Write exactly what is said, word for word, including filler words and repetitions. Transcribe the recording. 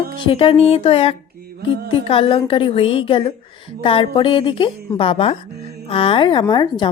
সেটা নিয়ে তো এক কীর্তি কাল্লঙ্কারি হয়েই গেল। তারপরে এদিকে বাবা আর আমার।